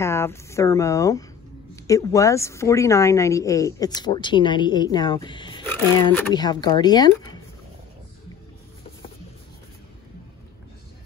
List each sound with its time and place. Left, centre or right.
0.0 s a woman's voice: centre